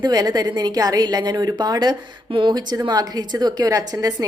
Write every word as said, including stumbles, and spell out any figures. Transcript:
വില തരുന്ന എനിക്കറിയില്ല. ഞാൻ ഒരുപാട് മോഹിച്ചതും ആഗ്രഹിച്ചതും ഒക്കെ ഒരു അച്ഛന്റെ സ്നേഹം.